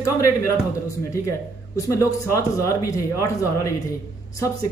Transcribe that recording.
कम rate मेरा था उधर उसमें, ठीक है। उसमें लोग 7,000 भी थे, 8,000 वाले भी थे, सबसे।